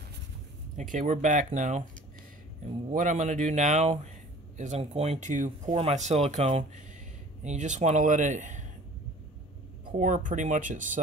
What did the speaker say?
Okay, we're back now. And what I'm going to do now is I'm going to pour my silicone, and you just want to let it pour pretty much itself.